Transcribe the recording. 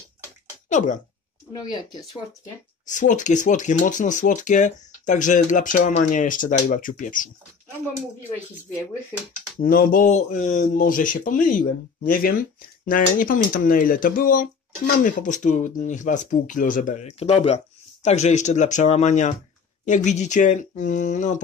Dobra. No jakie? Słodkie? Słodkie, słodkie, mocno słodkie. Także dla przełamania jeszcze daj babciu pieprzu. No bo mówiłeś dwie łychy. No bo może się pomyliłem. Nie wiem. Nie pamiętam, na ile to było. Mamy po prostu chyba z pół kilo żeberek. Dobra. Także jeszcze dla przełamania. Jak widzicie, no.